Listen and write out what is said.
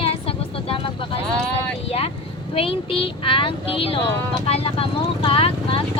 Sa gusto da magbakal sa Salvia, 20 ang kilo. Bakal na kamo kag.